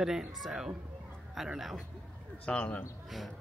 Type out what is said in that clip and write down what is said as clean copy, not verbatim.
Couldn't, so I don't know. I don't know. Yeah.